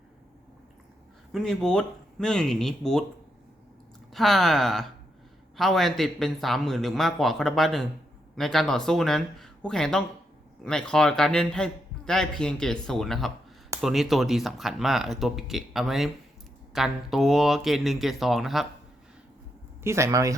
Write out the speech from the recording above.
มันมี boost เมื่ออยู่นี้ boost ถ้า van ติดเป็น30,000หรือมากกว่า counter blast หนึ่งในการต่อสู้นั้น คู่แข่งต้องใน call guardian ให้ได้เพียงเกรด0นะครับ ตัวนี้ตัวดีสำคัญมากไอตัวปิเกตเอาไว้ กันตัวเกรด1เกรด2นะครับ ที่ใส่มามี